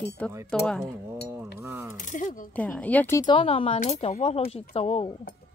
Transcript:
Khi tôi to. Giờ khi to nó mà lấy chỗ vô lâu chỉ tổ.